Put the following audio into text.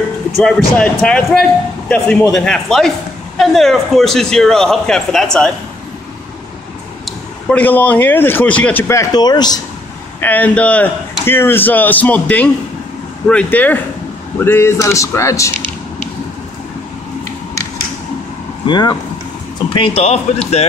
Driver's side tire thread, definitely more than half life. And there, of course, is your hubcap for that side. Running along here, of course, you got your back doors. And here is a small ding right there. What is that, a scratch? Yep, some paint off, but it's there.